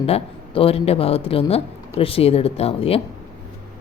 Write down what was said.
തോരന്റെ ഭാഗത്തിലൊന്ന് crush ചെയ്തെടുത്താൽ മതിയേ.